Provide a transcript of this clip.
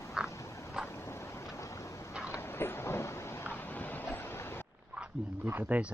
Yan, dito tayo sa